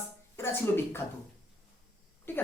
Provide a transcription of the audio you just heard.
এরা ছিল বিখ্যাত। ঠিক আছে।